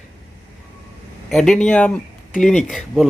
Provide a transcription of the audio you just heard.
Adenium clinic.